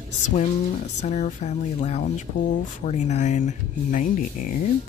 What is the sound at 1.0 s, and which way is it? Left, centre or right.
Speech, left.